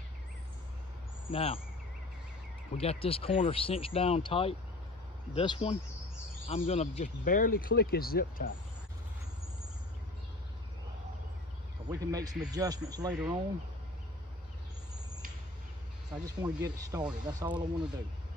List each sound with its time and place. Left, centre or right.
1.3 s speech: centre
2.8 s speech: centre
11.9 s speech: centre
16.1 s speech: centre